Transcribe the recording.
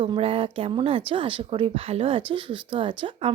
তোমরা কেমন আছো? আশা করি ভালো আছো, সুস্থ আছো।